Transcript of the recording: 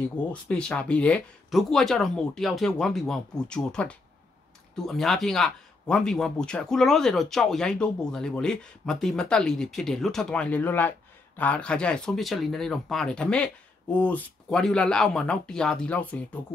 ကို space ရှာပေးတယ်။ဒိုကူကကြတော့မဟုတ်တယောက်တည်း 1v1 ပူကြော်ထွက်တယ်။သူအများဖြင့်က 1v1 ပိုချက်အခုလောလောဆယ်တော့ကြောက်ရိုင်းတုံးပုံစံလေးပေါ့လေမတီမတက်လေးတွေဖြစ်တယ်လွတ်ထွက်သွားရင်လေလွတ်လိုက်ဒါခါကျရင်ဆုံးဖြတ်ချက်လေးနည်းနည်းတော့ပါတယ်ဒါပေမဲ့ဟိုဂွာဒီယိုလာလက်အောက်မှာနောက်100ဒီလောက်ဆိုရင်ဒိုကူ။